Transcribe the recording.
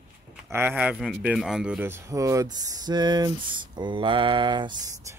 I haven't been under this hood since last